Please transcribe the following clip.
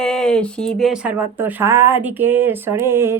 শিবে সর্বত্র সাধিকে সরে।